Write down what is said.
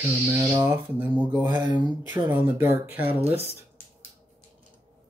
Turn that off, and then we'll go ahead and turn on the Dark Catalyst.